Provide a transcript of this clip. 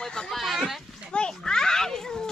Wait, I.